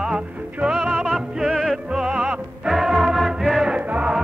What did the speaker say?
C'è la macchietta, c'è la macchietta.